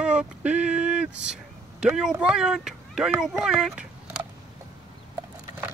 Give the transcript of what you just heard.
Up, it's Daniel Bryant. Daniel Bryant.